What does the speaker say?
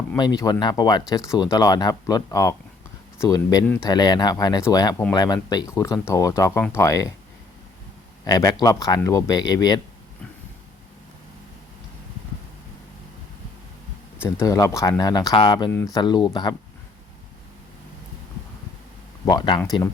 ไม่มีชนนะครับประวัติเช็คศูนย์ตลอดนะครับ รถออก ศูนย์เบนซ์ไทยแลนด์ฮะภายในสวยฮะพวงมาลัย multi cruise control จอกล้องถอย แอร์แบ็กรอบคัน ระบบเบรก ABS เซ็นเซอร์รอบคันนะฮะหลังคาเป็นสลูปนะครับ เบาะหนังสีน้ำ